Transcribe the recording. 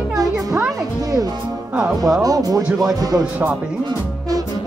You know, you're kind of cute. Well, would you like to go shopping?